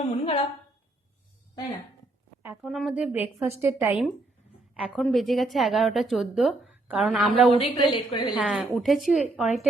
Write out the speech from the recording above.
মন খারাপ, তাই না? এখন আমাদের ব্রেকফাস্টের টাইম। এখন বেজে গেছে 11:14, কারণ আমরা অনেকটা লেট করে ফেলেছি। হ্যাঁ, উঠেছি অনেকটা।